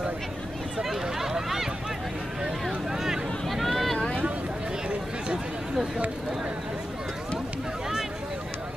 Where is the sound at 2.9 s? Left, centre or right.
Centre.